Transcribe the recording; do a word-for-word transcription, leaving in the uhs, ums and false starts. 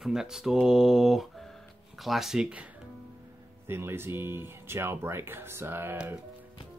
From that store, classic Thin Lizzy, Jailbreak. So.